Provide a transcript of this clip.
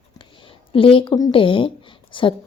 లేకుంటే.